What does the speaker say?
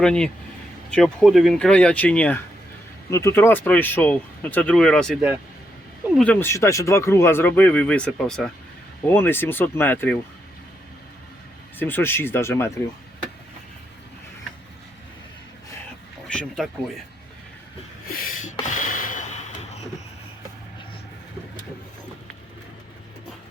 Стороні, чи обходив він края, чи ні. Ну тут раз пройшов, ну це другий раз іде. Ну, будемо вважати, що два круга зробив і висипався. Гони 700 метрів. 706 даже метрів. В общем, такое.